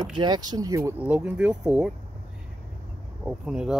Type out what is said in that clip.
Jackson here with Loganville Ford. Open it up.